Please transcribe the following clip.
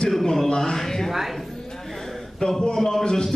Still going to lie. Right. The whoremongers are